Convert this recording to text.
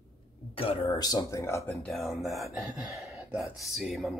gutter or something up and down that seam. I'm